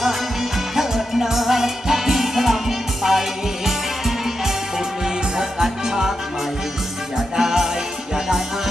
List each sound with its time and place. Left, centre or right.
0.0 s music: centre
7.2 s music: centre